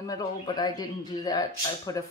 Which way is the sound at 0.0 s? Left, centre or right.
Centre.